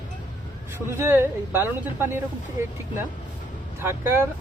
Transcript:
শুধু যে এই বালু নদীর পানি এরকম ঠিক না, ঢাকার।